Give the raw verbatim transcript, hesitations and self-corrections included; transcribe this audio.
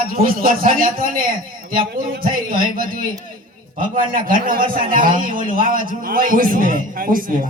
પૂછ તો ખરી. વરસાદ હતો ને ત્યાં પૂરું થઈ ગયું. હવે બધું ભગવાનના ઘરનો વરસાદ આવે ઈ ઓલું વાવાઝોડું હોય. પૂછ લે, પૂછ લે.